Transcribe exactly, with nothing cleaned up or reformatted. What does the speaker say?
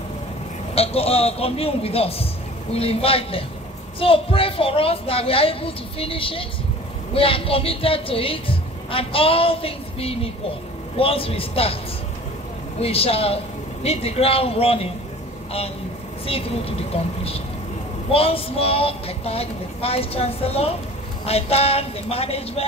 uh, co- uh, commune with us. We'll invite them. So pray for us that we are able to finish it. We are committed to it, and all things being equal, once we start, we shall hit the ground running and see through to the completion. Once more, I thank the Vice Chancellor, I thank the management.